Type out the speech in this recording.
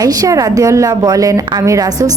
আয়েশা রাদিয়াল্লাহু বলেন, আমি রাসূল।